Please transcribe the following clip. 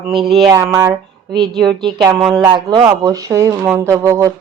মিলিয়ে আমার ভিডিওটি কেমন লাগলো অবশ্যই মন্তব্য।